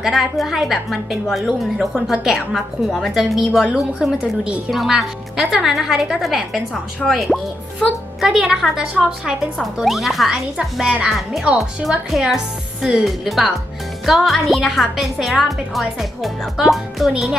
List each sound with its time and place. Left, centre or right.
0.0 s a woman's voice: centre